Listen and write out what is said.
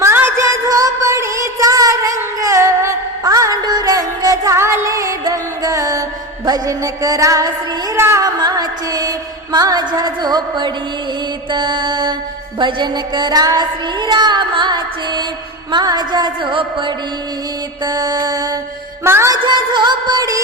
माझ्या झोपडीचा रंग पांडुरंग झाले दंग. भजन करा श्रीरामाचे माझ्या झोपडीत. भजन करा श्रीरामाचे माझ्या झोपडीत. माझ्या झोपडी.